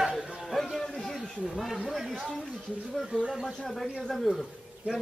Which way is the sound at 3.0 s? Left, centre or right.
Centre.